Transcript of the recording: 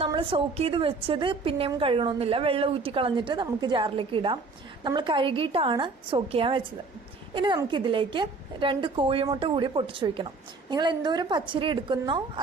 നമ്മൾ സോക്ക് ചെയ്ത് വെച്ചത് പിന്നെയും കഴുകണമെന്നില്ല, വെള്ളം ഊറ്റി കളഞ്ഞിട്ട് നമുക്ക് ജാറിലേക്ക് ഇടാം. നമ്മൾ കഴുകിയിട്ടാണ് സോക്ക് ചെയ്യാൻ വെച്ചത്. ഇനി നമുക്കിതിലേക്ക് 2 കോഴിമുട്ട കൂടി പൊട്ടിച്ചൊഴിക്കണം. നിങ്ങൾ എന്തോരം പച്ചരി എടുക്കുന്നോ.